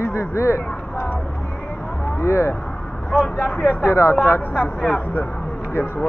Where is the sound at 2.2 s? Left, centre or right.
Left.